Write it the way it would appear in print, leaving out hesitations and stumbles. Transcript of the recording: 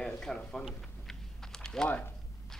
Yeah, it's kind of funny. Why?